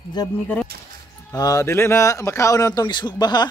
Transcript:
Job ni kare. Ah, dili na makaon na tong gisugba ha.